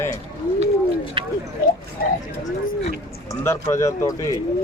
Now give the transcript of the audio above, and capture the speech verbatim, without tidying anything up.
అందరు ప్రజలతోటి.